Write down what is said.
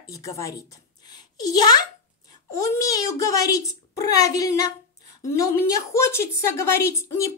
И говорит: я умею говорить правильно, но мне хочется говорить не